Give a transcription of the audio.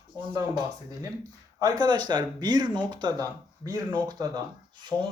Ondan bahsedelim. Arkadaşlar bir noktadan son.